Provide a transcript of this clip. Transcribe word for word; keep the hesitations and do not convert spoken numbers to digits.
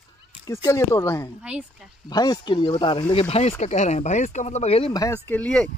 किसके लिए तोड़ रहे हैं? भैंस का। भैंस के लिए बता रहे हैं। देखिए भैंस का कह रहे हैं, भैंस का मतलब बघेली भैंस के लिए।